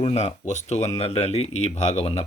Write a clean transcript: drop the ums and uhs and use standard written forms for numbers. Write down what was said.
ಪೂರ್ಣ ವಸ್ತುವನ್ನಲ್ಲಿ ಈ ಭಾಗವನ್ನು.